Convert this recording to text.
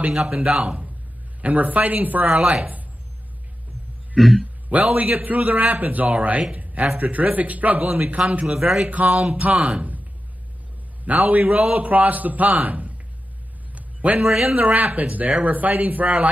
Up and down. And we're fighting for our life. Well, we get through the rapids all right, after a terrific struggle, and we come to a very calm pond. Now we row across the pond. When we're in the rapids there, we're fighting for our life.